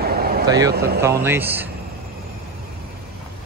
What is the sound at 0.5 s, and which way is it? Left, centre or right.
Speech, centre.